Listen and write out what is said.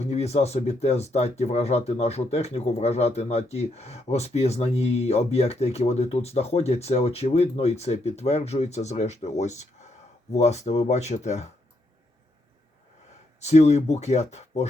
Вогневі засоби теж здатні вражати нашу техніку, вражати на ті розпізнані об'єкти, які вони тут знаходять. Це очевидно і це підтверджується. Зрештою, ось, власне, ви бачите цілий букет.